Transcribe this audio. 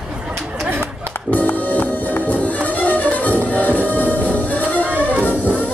(no speech)